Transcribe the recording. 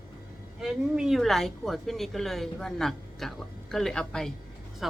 เห็นมีอยู่หลายขวดพี่นีก็เลยว่าหนักกะก็เลยเอาไป